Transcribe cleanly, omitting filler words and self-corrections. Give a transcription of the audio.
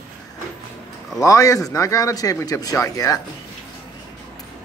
Elias has not gotten a championship shot yet.